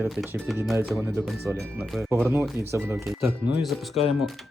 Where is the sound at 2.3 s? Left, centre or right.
Right.